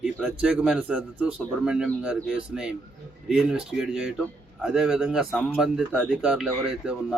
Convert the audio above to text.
ఈ ప్రత్యేకమైన శ్రద్ధతో సుబ్రహ్మణ్యం గారి కేసుని రీఇన్వెస్టిగేట్ చేయటం, అదేవిధంగా సంబంధిత అధికారులు ఎవరైతే ఉన్నారో.